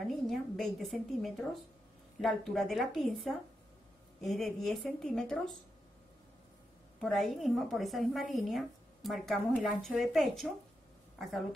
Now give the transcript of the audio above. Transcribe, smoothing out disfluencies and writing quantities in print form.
La niña, 20 centímetros. La altura de la pinza es de 10 centímetros. Por ahí mismo, por esa misma línea, marcamos el ancho de pecho. Acá lo